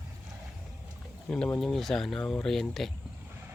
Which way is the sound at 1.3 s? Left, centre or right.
Centre.